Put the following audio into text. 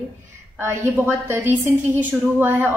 ये बहुत रिसेंटली ही शुरू हुआ है।